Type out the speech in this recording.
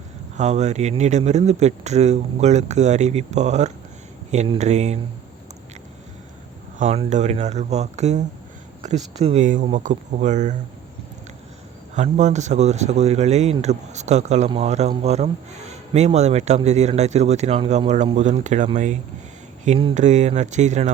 அவர் என்னிடமிருந்து பெற்று உங்களுக்கு அறிவிப்பார் என்றேன். ஆண்டவரின் அருள்வாக்கு. கிறிஸ்துவே உமக்கு புகழ். அன்பார்ந்த சகோதர சகோதரிகளே, இன்று பாஸ்கா காலம் 6ஆம் வாரம், மே மாதம் 8ஆம் தேதி 2024ஆம் வருடம் புதன்கிழமை. இன்றைய நற்செய்தியை.